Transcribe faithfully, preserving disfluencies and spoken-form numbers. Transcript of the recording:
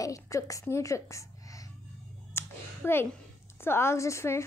Tricks, new tricks. Okay, so I'll just finish.